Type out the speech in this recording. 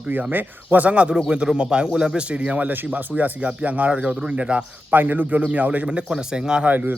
တွေ့ရမယ်။ဝက်စ်ဟမ်းကသူတို့ကွင်းသူတို့မပိုင် Olympic Stadium ကလက်ရှိမှာအစိုးရဆီကပြန်ငှားထားတဲ့ကြောင့်သူတို့နေဒါပိုင်တယ်လို့ပြောလို့မရဘူး။လက်ရှိမှာနှစ်80ငှားထားတယ်လို့။